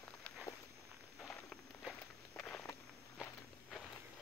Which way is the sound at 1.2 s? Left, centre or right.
Centre.